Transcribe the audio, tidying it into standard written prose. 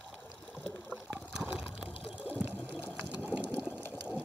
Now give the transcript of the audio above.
(no speech)